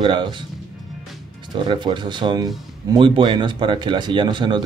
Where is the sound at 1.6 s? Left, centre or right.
Centre.